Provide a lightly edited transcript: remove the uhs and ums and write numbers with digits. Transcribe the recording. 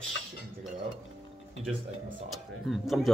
And take it out. You just like massage, right? 嗯，今次。